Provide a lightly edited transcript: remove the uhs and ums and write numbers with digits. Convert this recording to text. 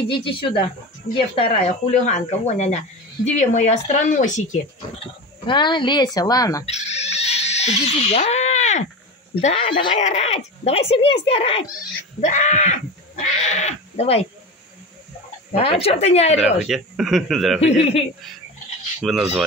Идите сюда. Где вторая хулиганка? Вон она. Две мои остроносики. А, Леся, Лана. Идите сюда. Да, давай орать. Давай все вместе орать. Да. А, давай. А что ты не орешь? Здравствуйте. Здравствуйте. Вы назвали.